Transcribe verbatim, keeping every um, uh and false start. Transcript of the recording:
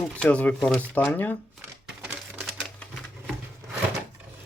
Інструкція з використання.